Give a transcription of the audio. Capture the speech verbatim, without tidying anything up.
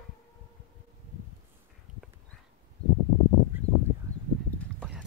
Voy a